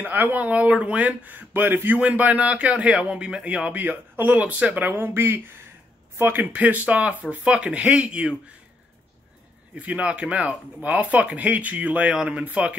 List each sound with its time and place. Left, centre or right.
0.0 s a man's voice: right
9.8 s a man's voice: centre